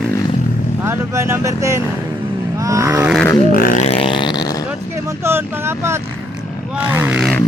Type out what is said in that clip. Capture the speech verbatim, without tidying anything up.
Followed by number ten. Wow. Dodsky Monton, pangapat. Wow.